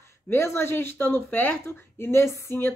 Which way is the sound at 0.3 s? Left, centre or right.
Left.